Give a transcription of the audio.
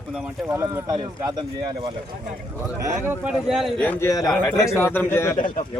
అంటే వాళ్ళకి పెట్టాలి, శ్రాద్ధం చేయాలి వాళ్ళకు. ఏం చేయాలి? హైడ్రాక్ శ్రాద్ధం చేయాలి.